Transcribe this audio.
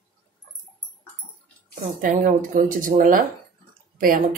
தேங்காய் ஊற்றி கொதிச்சிச்சுங்க நல்லா. இப்போ இறக்கி.